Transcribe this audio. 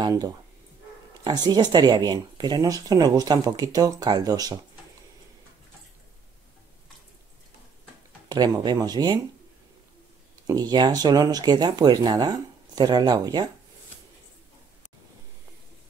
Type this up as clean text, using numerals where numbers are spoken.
Así ya estaría bien, pero a nosotros nos gusta un poquito caldoso. Removemos bien y ya solo nos queda, pues nada, cerrar la olla.